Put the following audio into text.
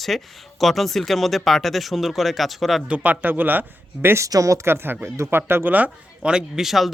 Cotton সিল্কের মধ্যে পাটাতে সুন্দর করে কাজ করা, আর দোপাট্টাগুলা বেশ চমৎকার থাকবে। দোপাট্টাগুলা অনেক বিশাল।